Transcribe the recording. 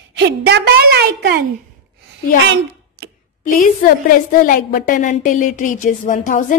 Hit the bell icon. Yeah. And please press the like button until it reaches 1000.